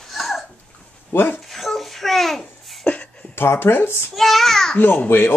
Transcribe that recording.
What? Paw prints. Paw prints? Yeah. No way.